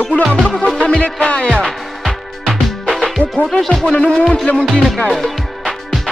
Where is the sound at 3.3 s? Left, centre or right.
Centre.